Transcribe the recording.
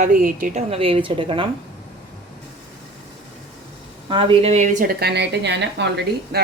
ആവി കയറ്റിയിട്ട് ഒന്ന് വേവിച്ചെടുക്കണം. ആവിയിൽ വേവിച്ചെടുക്കാനായിട്ട് ഞാൻ ഓൾറെഡി